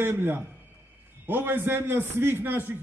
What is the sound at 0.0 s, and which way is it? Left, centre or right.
A man's voice, right.